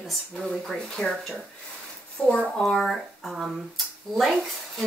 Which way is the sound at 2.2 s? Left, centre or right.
Centre.